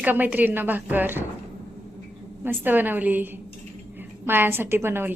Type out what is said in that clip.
का मैत्रिणींना भाकर मस्त बनवली, मायासाठी बनवली.